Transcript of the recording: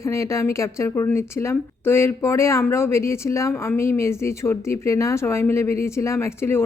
এখানে এটা আমি ক্যাপচার করে নিচ্ছিলাম। তো এরপরে আমরাও বেরিয়েছিলাম, আমি, মেজদি, ছোটদি, প্রেনা সবাই মিলে বেরিয়েছিলাম। অ্যাকচুয়ালি।